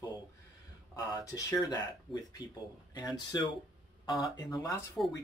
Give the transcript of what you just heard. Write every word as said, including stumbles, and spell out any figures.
Uh, to share that with people. And so uh, in the last four weeks,